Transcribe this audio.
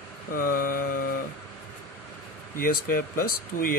A square plus 2.